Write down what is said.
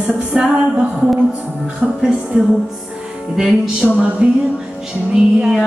ספסל בחוץ ומחפש תירוץ כדי לנשום אוויר שנהיה.